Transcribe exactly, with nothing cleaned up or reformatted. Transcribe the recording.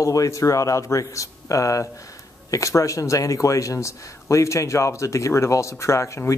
The way throughout algebraic uh, expressions and equations. Leave change opposite to get rid of all subtraction. We